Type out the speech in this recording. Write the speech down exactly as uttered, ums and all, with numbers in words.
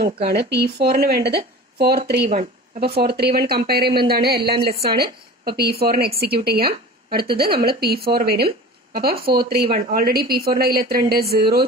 നോക്കുകയാണ്. പി ഫോറിന് വേണ്ടത് four three one. അപ്പൊ four three one compare ചെയ്യുമ്പോൾ എന്താണ്? എല്ലാം ലെസ് ആണ്. അപ്പൊ പി ഫോറിന് എക്സിക്യൂട്ട് ചെയ്യാം. അടുത്തത് നമ്മൾ പി ഫോർ വരും. അപ്പൊ four three one already P ഫോറിന്റെ കയ്യിൽ എത്ര ഉണ്ട്? സീറോ.